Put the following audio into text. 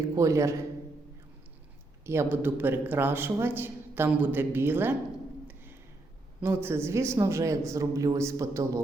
Колір я буду перекрашувати, там буде біле. Ну, це, звісно, вже як зроблю ось потолок.